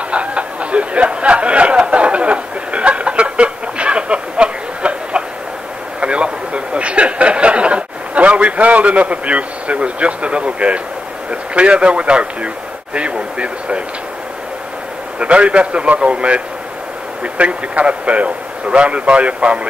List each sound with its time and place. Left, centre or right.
0.1 s a sound: right
11.2 s a man's voice: right
15.1 s a man's voice: right